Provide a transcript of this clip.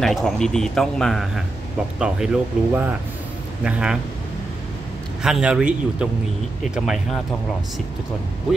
ไหนของดีๆต้องมาฮะบอกต่อให้โลกรู้ว่า นะฮะ ฮันนาริอยู่ตรงนี้เอกมัย5ทองหล่อ10ทุกคนอุ๊ย